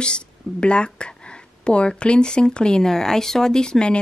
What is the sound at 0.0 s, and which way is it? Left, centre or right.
Speech, left.